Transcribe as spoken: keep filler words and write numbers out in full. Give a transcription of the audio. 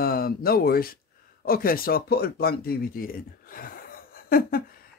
Um, no worries. Okay, so I put a blank D V D in.